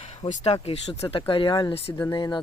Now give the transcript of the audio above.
Ось так, і що це така реальність, і до неї треба.